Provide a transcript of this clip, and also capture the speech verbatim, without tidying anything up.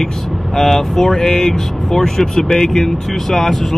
Uh, four eggs, four strips of bacon, two sausage.